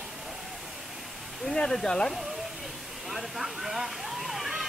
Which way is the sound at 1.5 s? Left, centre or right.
Centre.